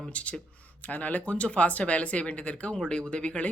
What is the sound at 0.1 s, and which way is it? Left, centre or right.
Speech, left.